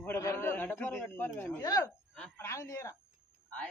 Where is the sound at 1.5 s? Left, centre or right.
Left.